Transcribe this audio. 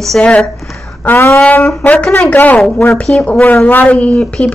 There. Where can I go where a lot of people